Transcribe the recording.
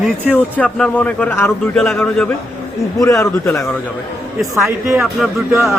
নিচে হচ্ছে আপনার মনে করেন আরো দুইটা লাগানো যাবে, উপরে আরো দুইটা লাগানো যাবে। এই সাইডে আপনার দুইটা।